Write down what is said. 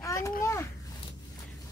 아니야.